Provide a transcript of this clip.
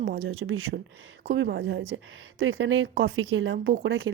মজা হয়েছে, ভীষণ খুবই মজা হয়েছে। তো এখানে কফি খেলাম, পকোড়া খেলাম।